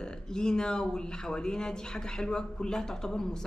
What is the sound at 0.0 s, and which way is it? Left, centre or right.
A woman's voice, centre.